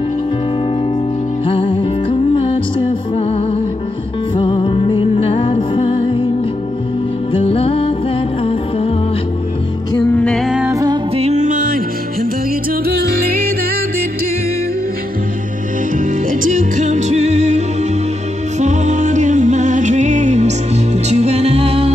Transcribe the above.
I've come much too far for me now to find the love that I thought can never be mine. And though you don't believe that they do come true. For in my dreams, but you and I.